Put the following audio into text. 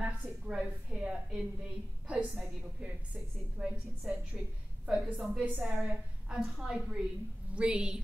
Dramatic growth here in the post-medieval period, the 16th to 18th century, focused on this area, and High Green.